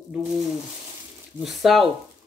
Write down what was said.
Do sal.